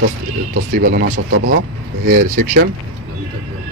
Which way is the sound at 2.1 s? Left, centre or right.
Right.